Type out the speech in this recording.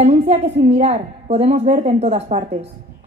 Anuncia que sin mirar podemos verte en todas partes.